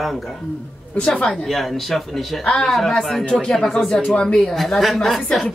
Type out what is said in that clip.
Ushafanya? Yeah, Ah, basi utoke hapa kama hujatuambia. Lazima sisi.